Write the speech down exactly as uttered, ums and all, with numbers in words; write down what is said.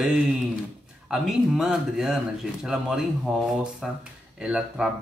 Bem. A minha irmã Adriana, gente, ela mora em roça, ela trabalha.